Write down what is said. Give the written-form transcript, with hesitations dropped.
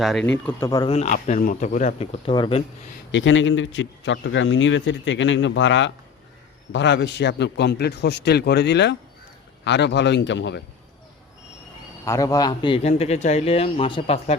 4 unit করতে পারবেন, আপনার মতো করে আপনি করতে পারবেন। এখানে কিন্তু চট্টগ্রাম ইউনিভার্সিটিতে এখানে কিন্তু ভাড়া ভাড়া বেশি, আপনি কমপ্লিট হোস্টেল করে দিলে আরও ভালো ইনকাম হবে, আরও ভালো। আপনি এখান থেকে চাইলে মাসে 5 লাখ।